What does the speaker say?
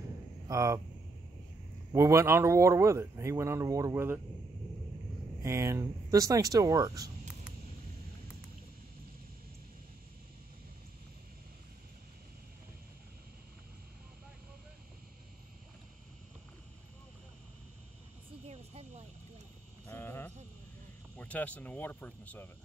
We went underwater with it. He went underwater with it. And this thing still works. I see Gary's headlight. We're testing the waterproofness of it.